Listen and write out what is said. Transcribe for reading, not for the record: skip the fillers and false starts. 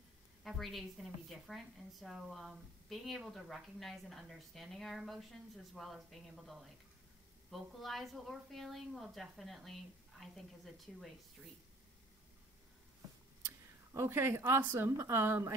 Every day is going to be different. And so being able to recognize and understanding our emotions, as well as being able to like vocalize what we're feeling, will definitely, I think, is a two-way street. Okay, awesome. I